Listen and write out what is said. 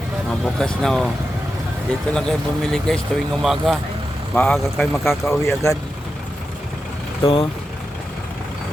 Mabukas na oh. Dito lang kayo bumili guys tuwing umaga. Maaga kayo makakauwi agad. Ito.